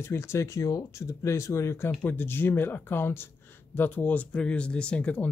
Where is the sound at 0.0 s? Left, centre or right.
Left.